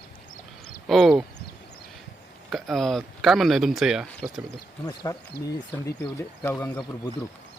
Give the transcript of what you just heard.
हो, काय म्हणणं आहे तुमचं या रस्त्याबद्दल? नमस्कार, मी संदीप येवले, गाव गंगापूर बुद्रुक.